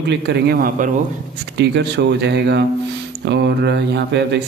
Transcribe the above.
Click करेंगे वहाँ पर वो स्टिकर शो हो जाएगा। और यहाँ पे आप देख।